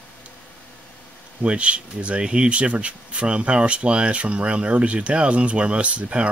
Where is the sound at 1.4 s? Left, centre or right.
Right.